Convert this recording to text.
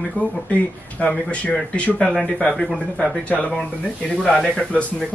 మీకు ఉట్టి మీకు టిష్యూ లాంటి ఫ్యాబ్రిక్ ఉంటుంది. ఫ్యాబ్రిక్ చాలా బాగుంటుంది. ఇది కూడా ఆలియా కట్ లో వస్తుంది మీకు.